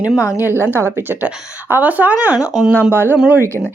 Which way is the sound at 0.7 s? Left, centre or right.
Right.